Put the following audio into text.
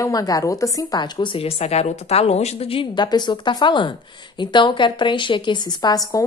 Uma garota simpática, ou seja, essa garota tá longe da pessoa que tá falando. Então, eu quero preencher aqui esse espaço com